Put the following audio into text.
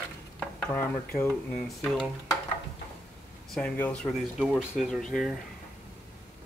Primer coat and then seal them. Same goes for these door scissors here.